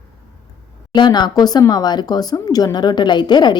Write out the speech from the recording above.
ఇలా నా కోసం మా వారి కోసం జొన్న రొట్టెలు అయితే రెడీ.